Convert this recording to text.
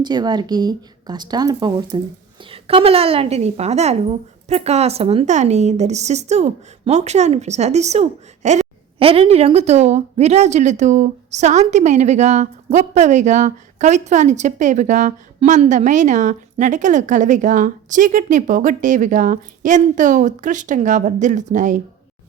వారికి కష్టాలను పోగొడుతుంది. కమలాల్లాంటి నీ పాదాలు ప్రకాశవంతాన్ని దర్శిస్తూ మోక్షాన్ని ప్రసాదిస్తూ ఎర్రని రంగుతో విరాజిల్లుతూ శాంతిమైనవిగా, గొప్పవిగా, కవిత్వాన్ని చెప్పేవిగా, మందమైన నడకలు కలవిగా, చీకటిని పోగొట్టేవిగా ఎంతో ఉత్కృష్టంగా వర్ధిల్లుతున్నాయి.